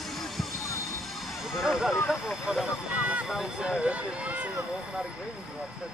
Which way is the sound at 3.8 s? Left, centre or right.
Right.